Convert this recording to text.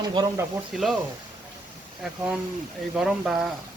গরমটা পড়ছিল, এখন এই গরমটা।